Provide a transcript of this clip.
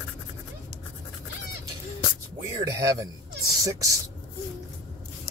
It's weird having six.